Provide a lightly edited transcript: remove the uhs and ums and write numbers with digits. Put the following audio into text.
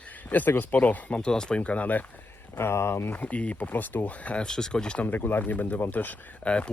Jest tego sporo, mam to na swoim kanale i po prostu wszystko gdzieś tam regularnie będę Wam też.